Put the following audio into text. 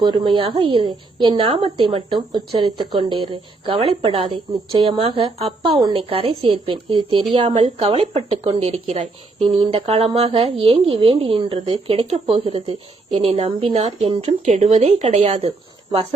பொறுமையாக இரு. என் நாமத்தை மட்டும் உச்சரித்துக் கொண்டேரு. கவலைப்படாதே. நிச்சயமாக அப்பா உன்னை கரை சேர்ப்பேன். இது தெரியாமல் கவலைப்பட்டுக் கொண்டிருக்கிறாய். நீ நீண்ட காலமாக ஏங்கி வேண்டி நின்றது கிடைக்கப் போகிறது. என்னை நம்பினார் என்றும் கெடுவதே கிடையாது.